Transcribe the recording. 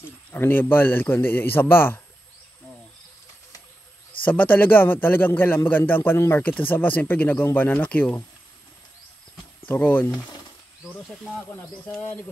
Arnibal, alikon, isaba. Oo. Saba talaga, talagang kailangan maganda ang kanang market ng saba. Siyempre, ginagawang banana cue. Turon. Duro sa mga kuan abi sa.